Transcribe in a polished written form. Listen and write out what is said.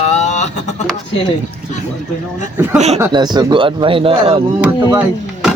Nasuguan pa hinoon. Gumunto ba?